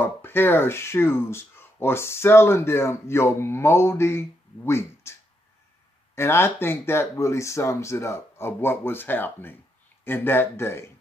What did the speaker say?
A pair of shoes or selling them your moldy wheat. And I think that really sums it up of what was happening in that day.